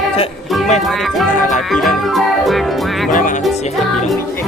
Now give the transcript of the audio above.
ใช่ไม่ได้ขึ้นมาหลายปีแล้วนี่ ไม่ได้มา4-5 ปีแล้ว